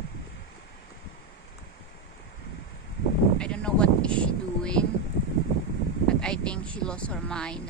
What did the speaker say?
I don't know what is she doing, but I think she lost her mind.